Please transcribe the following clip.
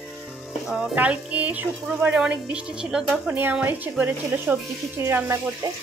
কালকে শুক্রবারে অনেক বৃষ্টি ছিল, তখনই আমার ইচ্ছে করেছিল সবজি খিচুড়ি রান্না করতে।